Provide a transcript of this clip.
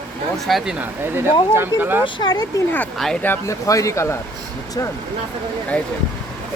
বহর 3.5 হাত। এই যে এটা আপনার জাম বহর কিন্তু কালার। 3.5 হাত। আর এটা আপনার খয়েরি কালার, বুঝছেন? এই যে।